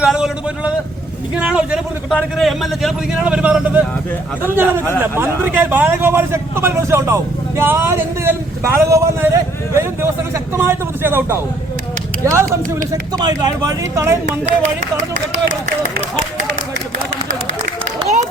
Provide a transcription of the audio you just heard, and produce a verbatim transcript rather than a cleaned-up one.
ബാലഗോപാലോട് പോയിട്ടുള്ളത്? ഇങ്ങനെയാണോ ജനപ്രതി, Kottarakkara M L A ജനപ്രതി ഇങ്ങനെയാണോ പെരുമാറേണ്ടത്? ഇതൊന്നും ഞങ്ങൾ നിൽക്കുന്നില്ല. മന്ത്രിക്കായി ബാലഗോപാൽ ശക്തമായ പ്രതിഷേധം ഉണ്ടാവും. ഞാൻ എന്ത് ചെയ്താലും ബാലഗോപാലിനെതിരെ വരും ദിവസങ്ങൾ ശക്തമായിട്ട് പ്രതിഷേധം ഉണ്ടാവും. യാതൊരു സംശയവുമില്ല. ശക്തമായിട്ട് അയാൾ വഴി തടയും, മന്ത്രിയെ വഴി തടഞ്ഞു ശക്തമായ പ്രതിഷേധം. യാതൊരു സംശയവുമില്ല.